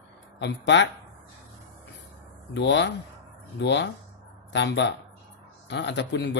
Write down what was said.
4, 2, 2 tambah, ataupun.